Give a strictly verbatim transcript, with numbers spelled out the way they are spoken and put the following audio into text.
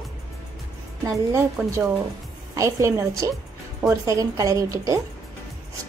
நல்லா கொஞ்சம் ஹை ஃப்ளேமில் வச்சு ஒரு செகண்ட் கிளறி விட்டுட்டு.